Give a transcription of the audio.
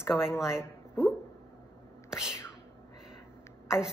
Going like, whoop, phew. I